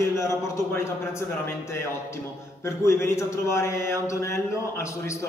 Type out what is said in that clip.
Il rapporto qualità-prezzo è veramente ottimo, per cui venite a trovare Antonello al suo ristorante.